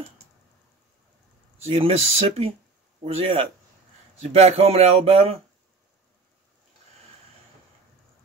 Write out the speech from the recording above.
Is he in Mississippi? Where's he at? Is he back home in Alabama?